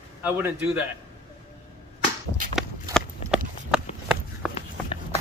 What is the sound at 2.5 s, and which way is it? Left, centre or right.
Run, centre.